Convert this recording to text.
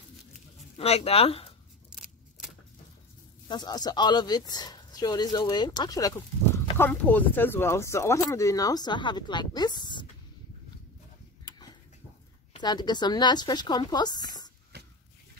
Like that. That's also all of it. Throw this away. Actually, I could compose it as well. So what I'm doing now, so I have it like this. So I have to get some nice fresh compost.